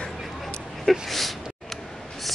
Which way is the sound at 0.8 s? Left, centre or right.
Centre.